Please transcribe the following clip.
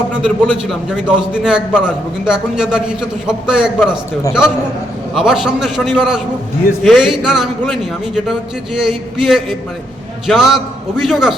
আপনাদের বলেছিলাম যে আমি 10 দিনে একবার আসবো, কিন্তু এখন যা দাঁড়িয়েছে তো সপ্তাহে একবার আসতে হচ্ছে। আসবো, আবার সামনের শনিবার আসবো। এই না, আমি বলিনি, আমি যেটা হচ্ছে যে এই পিএ মানে যা অভিযোগ।